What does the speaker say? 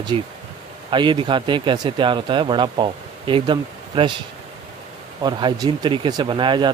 राजीव। आइए दिखाते हैं कैसे तैयार होता है वड़ा पाव। एकदम फ्रेश और हाइजीन तरीके से बनाया जाता।